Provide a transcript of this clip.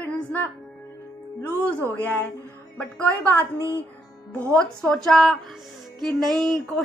ना लूज हो गया है, बट कोई बात नहीं। बहुत सोचा कि नहीं।